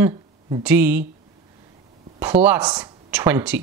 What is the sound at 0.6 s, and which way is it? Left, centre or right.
Speech, centre.